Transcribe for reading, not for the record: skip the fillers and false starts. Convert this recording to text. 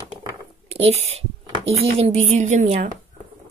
Ezildim, büzüldüm ya.